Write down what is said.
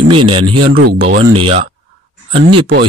Mi nen hian ruk bo an ni a, anni pawh.